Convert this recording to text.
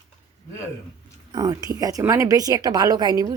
ও ঠিক আছে, মানে বেশি একটা ভালো খাইনি।